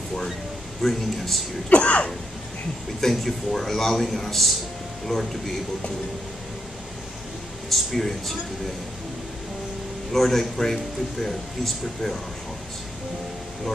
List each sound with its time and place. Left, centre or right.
0.8 s speech: centre
1.7 s speech: left
3.0 s a man's voice: centre
7.7 s speech: centre
10.1 s a man's voice: centre